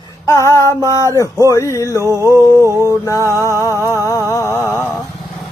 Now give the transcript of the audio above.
আমার হইল না।